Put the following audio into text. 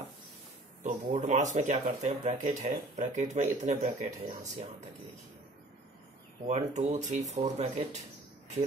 तो बोडमास में क्या करते हैं, ब्रैकेट है, ब्रैकेट में इतने ब्रैकेट है यहाँ से यहाँ तक, देखिए 1 2 3 4 ब्रैकेट, फिर।